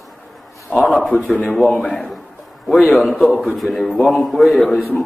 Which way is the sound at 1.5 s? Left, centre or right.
Centre.